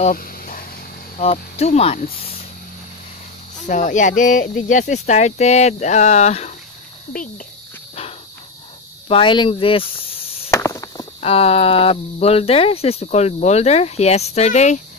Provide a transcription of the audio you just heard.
Of 2 months. So yeah, they just started big piling this boulder. This is called boulder yesterday.